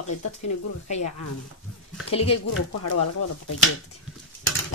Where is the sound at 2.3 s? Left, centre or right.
Left.